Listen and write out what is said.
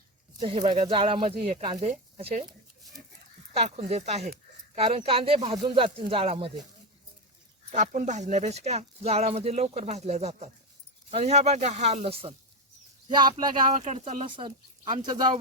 तर हे बघा, जाळामध्ये हे कांदे असे टाकून देत आहे, कारण कांदे भाजून जातील जाळामध्ये. कापून भाजण्यापेक्षा जाळामध्ये लवकर भाजल्या जातात. आणि ह्या बघा, हा लसण, ह्या आपल्या गावाकडचा लसण आमच्या जाऊ.